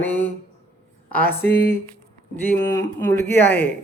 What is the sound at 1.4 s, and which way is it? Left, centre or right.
Speech, left.